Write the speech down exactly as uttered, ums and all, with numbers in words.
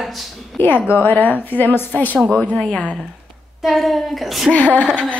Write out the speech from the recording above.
E agora fizemos Fashion Gold na Yara. Tcharam!